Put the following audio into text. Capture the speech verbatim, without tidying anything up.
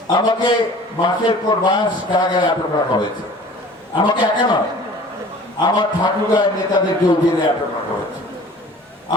আমাকে মাসের পর মাস কারাগারে আটক রাখা হয়েছে। আমাকে একা নয়, আমার ঠাকুরগাঁয়ের নেতাদেরকেও জেলে আটক রাখা হয়েছে।